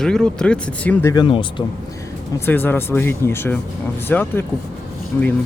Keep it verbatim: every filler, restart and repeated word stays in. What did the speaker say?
Жиру тридцять сім дев'яносто. Оцей зараз вигідніше взяти. Він.